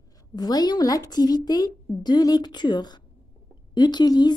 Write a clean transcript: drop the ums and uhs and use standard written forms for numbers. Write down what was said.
Voyons l'activité de lecture. Utilise.